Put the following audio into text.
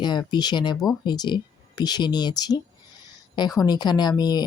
পিষে নেব। এই যে পিষে নিয়েছি। এখন এখানে আমি